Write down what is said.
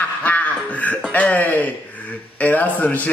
Hey, that's some shit.